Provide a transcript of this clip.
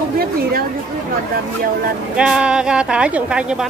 Không biết gì đâu, nhưng cứ lần lần nhiều lần. Gà Thái trưởng thành thì bán.